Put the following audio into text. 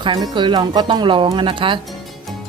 ใครไม่เคยลองก็ต้องลองนะคะ